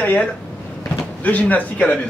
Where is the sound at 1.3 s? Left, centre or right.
Centre.